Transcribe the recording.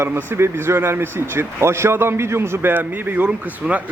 Ve bizi önermesi için aşağıdan videomuzu beğenmeyi ve yorum kısmına